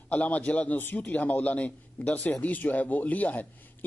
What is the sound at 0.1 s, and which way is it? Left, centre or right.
Speech, centre.